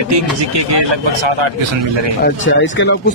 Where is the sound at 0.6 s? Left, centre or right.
Right.